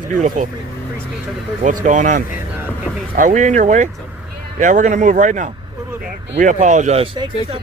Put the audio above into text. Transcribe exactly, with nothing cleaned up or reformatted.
Beautiful. What's going on? Are we in your way? Yeah, we're gonna move right now. We apologize.